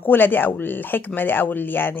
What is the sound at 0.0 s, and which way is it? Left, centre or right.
A woman's voice, left.